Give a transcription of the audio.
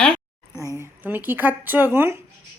হ্যাঁ, তুমি কি খাচ্ছ এখন?